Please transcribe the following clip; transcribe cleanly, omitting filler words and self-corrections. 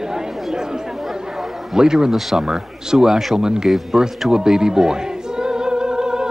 Later in the summer, Sue Ashelman gave birth to a baby boy.